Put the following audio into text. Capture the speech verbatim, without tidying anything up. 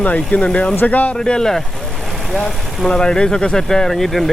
നയിക്കുന്നുണ്ട്. ഹംസക്ക ready അല്ലേ? നമ്മളെ റൈഡേഴ്സൊക്കെ സെറ്റായി ഇറങ്ങിയിട്ടുണ്ട്.